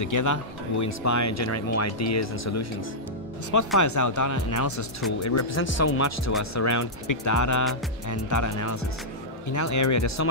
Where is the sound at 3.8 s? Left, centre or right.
Left.